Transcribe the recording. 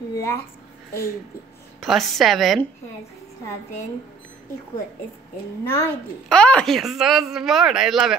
Plus 80. Plus 7. Plus 7 equals 90. Oh, you're so smart. I love it.